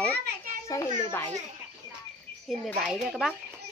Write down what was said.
Size hình 17. Hình 17 nha các bác.